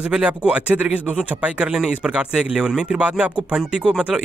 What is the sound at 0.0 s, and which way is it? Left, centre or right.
Speech, right.